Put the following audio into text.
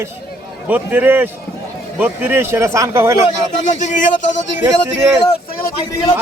32, 32, এটা চানকা হইল। চিংড়ি গেল, তাজা চিংড়ি গেল, চিংড়ি গেল, চিংড়ি গেল।